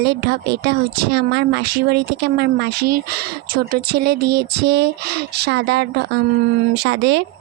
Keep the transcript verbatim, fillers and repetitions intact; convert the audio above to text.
ঢপ। এটা হচ্ছে আমার মাসির বাড়ি থেকে আমার মাসির ছোট ছেলে দিয়েছে সাদা সাদে।